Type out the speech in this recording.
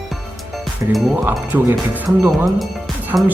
그리고 앞쪽에 103동은